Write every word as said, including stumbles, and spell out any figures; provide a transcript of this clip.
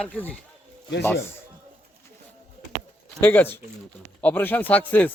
বাস, ঠিক আছে, operation success.